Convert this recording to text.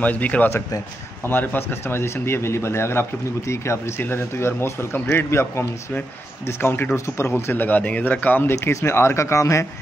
भी करवा सकते हैं। हमारे पास कस्टमाइजेशन भी अवेलेबल है। अगर आपकी अपनी बुटीक है, आप रिसेलर हैं, तो you are most welcome. Rate भी आपको हम इसमें डिस्काउंटेड और सुपर होलसेल लगा देंगे। ज़रा काम देखें, इसमें आर का काम है।